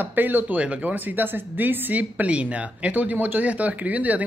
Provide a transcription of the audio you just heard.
Pelotudez, lo que vos necesitas es disciplina. Estos últimos 8 días he estado escribiendo y ya tengo